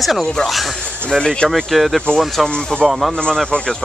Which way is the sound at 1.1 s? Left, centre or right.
Centre.